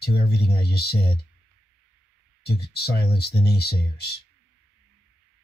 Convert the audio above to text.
to everything I just said to silence the naysayers.